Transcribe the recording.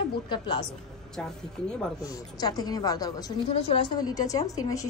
Bootcut palazzo. 4 থেকে নিয়ে 12-13 বছর। 4 থেকে নিয়ে 12-13 বছর। নিতে হলে চলে আসতে হবে লিটল চ্যাম্পস, 3।